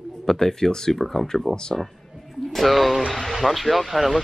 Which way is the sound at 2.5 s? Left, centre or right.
Centre.